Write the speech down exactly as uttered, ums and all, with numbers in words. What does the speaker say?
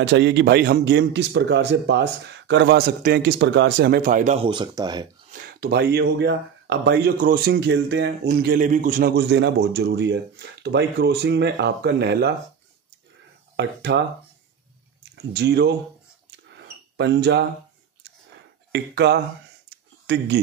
चाहिए कि भाई हम गेम किस प्रकार से पास करवा सकते हैं, किस प्रकार से हमें फ़ायदा हो सकता है। तो भाई ये हो गया। अब भाई जो क्रॉसिंग खेलते हैं उनके लिए भी कुछ ना कुछ देना बहुत ज़रूरी है। तो भाई क्रॉसिंग में आपका नहला, अट्ठा, जीरो, पंजा, इक्का, तिग्गी।